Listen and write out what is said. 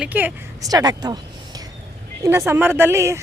Start ಆಗ್ತಾವೆ. ಇನ್ನು ಸಮ್ಮರ್ದಲ್ಲಿ.